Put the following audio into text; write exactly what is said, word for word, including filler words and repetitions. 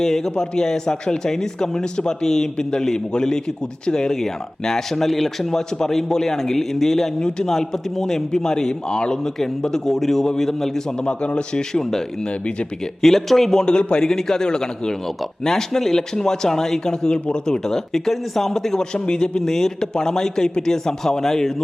ഏക പാർട്ടിയായ സാക്ഷാൽ Chinese communist പാർട്ടിയെയും പിന്തള്ളി മുകളിലേക്ക് കുതിച്ചു കയറുകയാണ്. National election watch പറയും പോലെയാണെങ്കിൽ ഇന്ത്യയിലെ അഞ്ഞൂറ്റി നാൽപ്പത്തി മൂന്ന് എം പിമാരെയും ആളൊന്നുക്ക് എൺപത് കോടി രൂപ വീതം നൽകി സ്വന്തമാക്കാനുള്ള ശേഷിയുണ്ട് ഇന്ന് ബി ജെ പിക്ക്. ഇലക്ട്രൽ ബോണ്ടുകൾ പരിഗണിക്കാതെയുള്ള കണക്കുകൾ നോക്കാം. National election watch ആണ് ഈ കണക്കുകൾ പുറത്തുവിട്ടത്. ഇക്കഴിഞ്ഞ സാമ്പത്തിക വർഷം B J P നേരിട്ട് പണമായി കൈപ്പറ്റിയ സംഭാവന.